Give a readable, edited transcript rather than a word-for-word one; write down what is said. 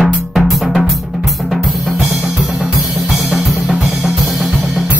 (no speech)